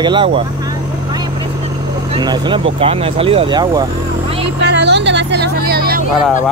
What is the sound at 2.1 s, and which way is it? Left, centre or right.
Speech, centre.